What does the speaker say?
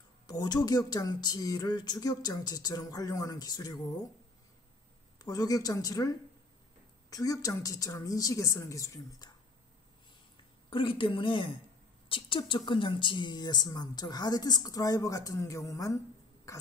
보조기억장치를 주기억장치처럼 활용하는 기술이고 보조기억장치를 주기억장치처럼 인식해 쓰는 기술입니다. 그렇기 때문에 직접 접근 장치에서만, 즉 하드디스크 드라이버 같은 경우만.